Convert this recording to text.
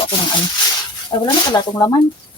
Ako ng ano. Ay, wala na pala itong laman.